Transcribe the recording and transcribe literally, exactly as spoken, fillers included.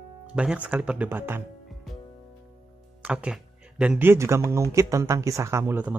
Banyak sekali perdebatan. Oke, dan dia juga mengungkit tentang kisah kamu loh, teman.